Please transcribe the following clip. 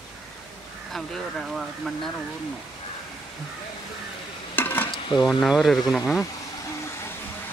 அப்படியே ஒரு மணி நேரம் ஊறணும். ஒரு 1 hour இருக்கணும்.